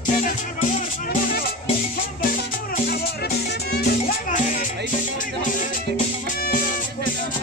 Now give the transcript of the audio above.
Desde El Salvador para el mundo, combo con puro sabor. ¡Hueva! Ahí me acaban de mandar a decir que nomás me ponga la.